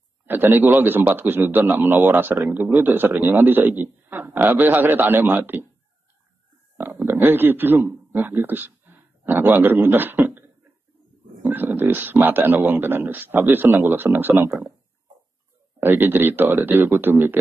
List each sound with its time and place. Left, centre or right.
0.3 s speech: right
7.1 s a man's voice: right
11.5 s speech: right
15.8 s speech: right